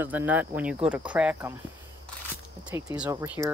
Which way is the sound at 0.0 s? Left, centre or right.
Centre.